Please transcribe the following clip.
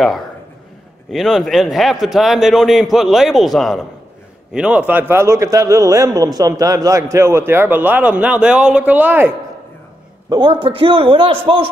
Are. You know, and half the time they don't even put labels on them. You know, if I look at that little emblem, sometimes I can tell what they are, but a lot of them now, they all look alike. But we're peculiar. We're not supposed